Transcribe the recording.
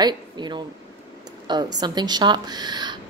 You know, something sharp.